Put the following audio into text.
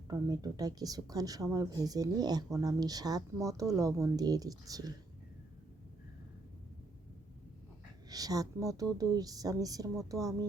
টমেটোটা কিছুক্ষণ সময় ভেজে নিয়ে এখন আমি স্বাদ মতো লবণ দিয়ে দিচ্ছি। স্বাদ মতো 2 চামচের মতো আমি।